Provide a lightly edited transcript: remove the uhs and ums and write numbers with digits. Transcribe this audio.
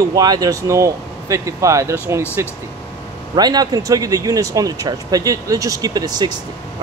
Why there's no 55, there's only 60. Right now I can tell you the unit's undercharged, but let's just keep it at 60. All